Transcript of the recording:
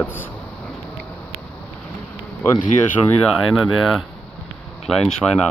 Und hier ist schon wieder einer der kleinen Schweine.